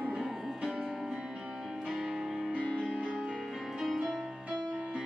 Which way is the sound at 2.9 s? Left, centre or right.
Right.